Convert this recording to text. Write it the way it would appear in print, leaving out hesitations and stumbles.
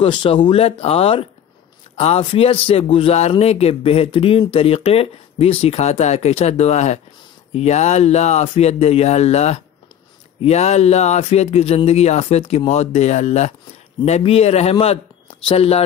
को सहूलत और आफ़ियत से गुजारने के बेहतरीन तरीक़े भी सिखाता है। कैसा दुआ है, या अल्लाह आफ़ियत दे, या अल्लाह, या अल्लाह आफ़ियत की ज़िंदगी, आफ़ियत की मौत दे, या अल्लाह। नबी रहमत सल्लल्लाहु।